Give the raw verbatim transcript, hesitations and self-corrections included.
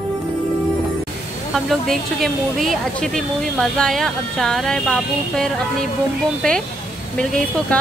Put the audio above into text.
हम लोग देख चुके हैं मूवी, अच्छी थी मूवी, मज़ा आया। अब जा रहा है बाबू फिर अपनी बुम बुम पे, मिल गई इसको कार।